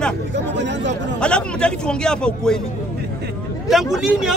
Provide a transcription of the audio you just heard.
Alafu mtaki tuongee hapa ukweli. Tangu lini?